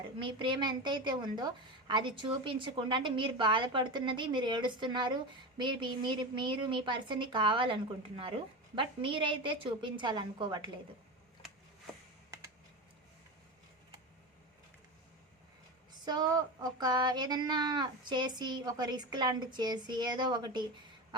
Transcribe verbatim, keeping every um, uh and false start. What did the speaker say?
మీ ప్రేమ ఎంతైతే ఉందో అది చూపించకుండా, అంటే మీరు బాధపడుతున్నది, మీరు ఏడుస్తున్నారు, మీరు మీరు మీరు మీ పర్సన్ని కావాలనుకుంటున్నారు, బట్ మీరైతే చూపించాలనుకోవట్లేదు. సో ఒక ఏదన్నా చేసి, ఒక రిస్క్ లాంటిది చేసి ఏదో ఒకటి.